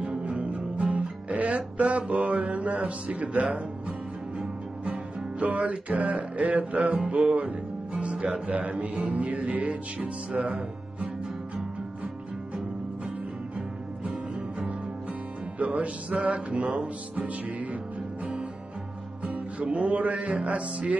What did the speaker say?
Это боль навсегда, только эта боль с годами не лечится. Дождь за окном стучит, хмурый осенний.